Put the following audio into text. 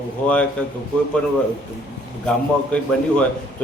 હોય કે કોઈ પણ ગામમાં કંઈ બન્યું હોય તો.